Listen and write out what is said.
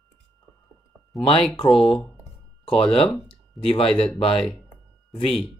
Microcoulomb divided by V.